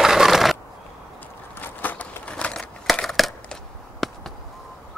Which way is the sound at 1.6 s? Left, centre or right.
Left.